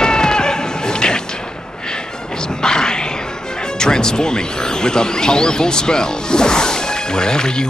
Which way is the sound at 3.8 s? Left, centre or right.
Centre.